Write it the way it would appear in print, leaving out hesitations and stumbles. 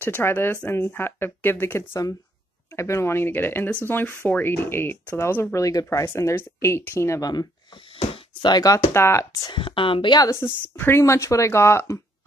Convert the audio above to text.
To try this and give the kids some. I've been wanting to get it. And this was only $4.88. So that was a really good price. And there's 18 of them. So I got that. But yeah, this is pretty much what I got.